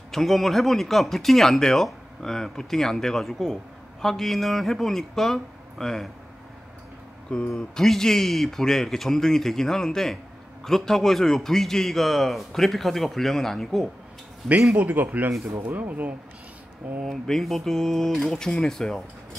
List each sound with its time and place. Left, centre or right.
0.1 s speech: centre
7.2 s speech: centre
14.8 s a man's voice: right
17.0 s speech: centre